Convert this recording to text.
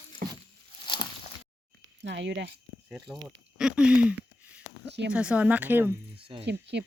หลายอยู่ได้ เซ็ตโลด เข้ม สะซอนมักเข้ม เข้มเข้ม